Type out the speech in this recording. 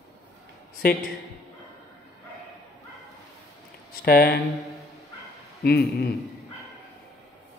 Sit. Stand.